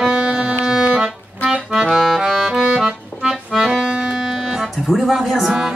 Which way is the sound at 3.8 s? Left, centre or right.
Right.